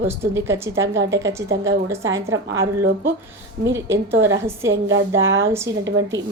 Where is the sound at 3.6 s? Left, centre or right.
Centre.